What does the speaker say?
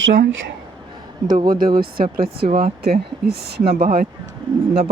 Жаль, доводилося працювати із набагато.